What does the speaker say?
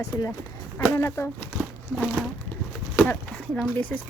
Sila. Ano na to? Mga ilang beses.